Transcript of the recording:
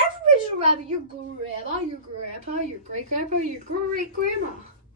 Everybody's a rabbit. Your grandma, your grandpa, your great-grandpa, your great-grandma.